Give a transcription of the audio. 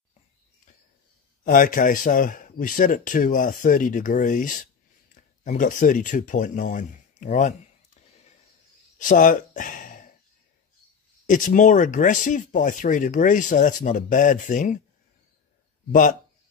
Okay, so we set it to 30 degrees and we've got 32.9, all right? So it's more aggressive by 3 degrees, so that's not a bad thing. But